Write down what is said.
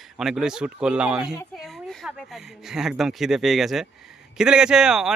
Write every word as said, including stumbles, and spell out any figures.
অনেকগুলোই শ্যুট করলাম আমি। একদম খিদে পেয়ে গেছে, খিদে লেগেছে।